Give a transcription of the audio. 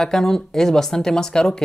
Canon es bastante más caro que